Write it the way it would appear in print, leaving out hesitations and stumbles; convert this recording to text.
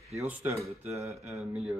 I og støvete miljø.